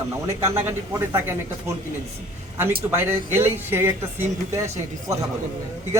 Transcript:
না। অনেক কান্নাকাটির পরে তাকে আমি একটা ফোন কিনে দিছি। আমি একটু বাইরে গেলেই সে একটা সিম ঢুকে সে কথা বলে, ঠিক আছে।